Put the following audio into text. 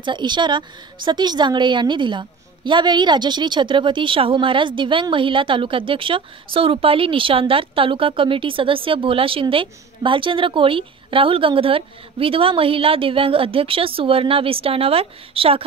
इशारा सतीश जांगडे यांनी दिला. यावेळी राजश्री छत्रपती शाहू महाराज दिव्यांग महिला तालुकाध्यक्ष सौ रुपाली निशानदार, तालुका कमिटी सदस्य भोला शिंदे, भालचंद्र कोळी, राहुल गंगधर, विधवा महिला दिव्यांग अध्यक्ष सुवर्णा विस्टानावर, शाखा.